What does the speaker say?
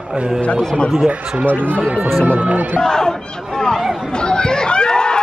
Guddiga Somali Week ee farsamada.